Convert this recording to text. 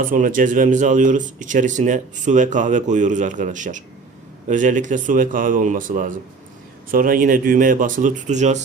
Sonra cezvemizi alıyoruz. İçerisine su ve kahve koyuyoruz arkadaşlar. Özellikle su ve kahve olması lazım. Sonra yine düğmeye basılı tutacağız.